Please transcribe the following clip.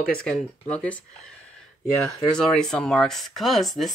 Focus can focus. Yeah, there's already some marks, cause this